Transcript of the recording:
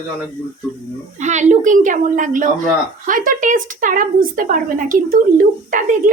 অনেক গুরুত্বপূর্ণ। হ্যাঁ, লুকিং কেমন লাগলো? আমরা হয়তো টেস্ট তারা বুঝতে পারবে না, কিন্তু লুকটা দেখলে।